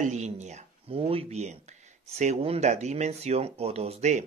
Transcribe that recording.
Línea. Muy bien. Segunda dimensión o 2D.